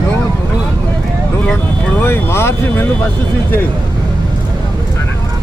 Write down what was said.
నువ్వు ఇప్పుడు పోయి మార్చి mill first seize చేయి.